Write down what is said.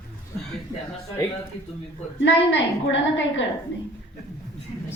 त्यांना कळणार की तुम्ही पण? नाही नाही, कोणाला काही कळत नाही.